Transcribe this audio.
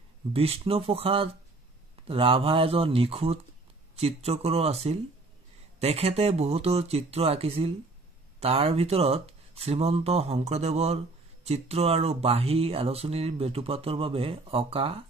বিষ্ণুপ্ৰসাদ ৰাভা এজন নিখুঁত চিত্ৰকৰো আছিল। তেখেতে বহুতো চিত্ৰ আঁকিছিল। তাৰ ভিতৰত শ্ৰীমন্ত শংকৰদেৱৰ চিত্ৰ আৰু বাঁহী আলোচনীৰ বেটুপাতৰ বাবে অঁকা।